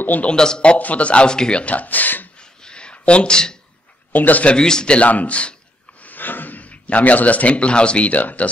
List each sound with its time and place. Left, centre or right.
0.0 s a man's voice: left
0.3 s speech: centre
0.7 s speech: left
2.3 s a sound: centre
4.1 s speech: left
4.6 s speech: centre
6.0 s a man's voice: left